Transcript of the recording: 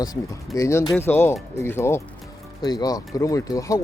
않습니다. 내년 돼서 여기서 저희가 거름을 더 하고.